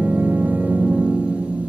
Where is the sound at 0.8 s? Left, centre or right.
Right.